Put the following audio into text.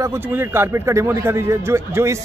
कुछ मुझे कारपेट का डेमो दिखा दीजिए जो इस।